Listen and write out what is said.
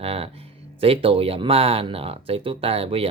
Zeix doqc yaac maanh, zeix duqv daaih mbuo yaac.